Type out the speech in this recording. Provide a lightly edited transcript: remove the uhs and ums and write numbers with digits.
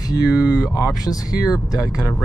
Few options here that kind of